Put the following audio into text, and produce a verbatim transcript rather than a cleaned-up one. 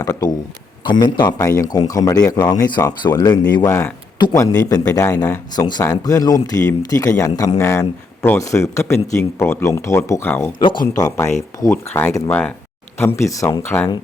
ประตู คอมเมนต์ต่อไปยังคงเข้ามาเรียกร้องให้สอบสวนเรื่องนี้ว่า ทุกวันนี้เป็นไปได้นะ สงสารเพื่อนร่วมทีมที่ขยันทำงาน โปรดสืบถ้าเป็นจริงโปรดลงโทษพวกเขา แล้วคนต่อไปพูดคล้ายกันว่าทำผิดสองครั้ง